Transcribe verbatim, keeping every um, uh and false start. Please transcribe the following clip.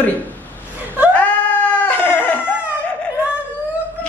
Three.